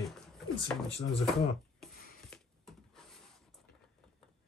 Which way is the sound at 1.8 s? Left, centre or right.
Centre.